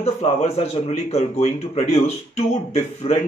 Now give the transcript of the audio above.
The flowers are generally going to produce two different